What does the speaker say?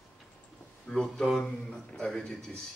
L'automne avait été si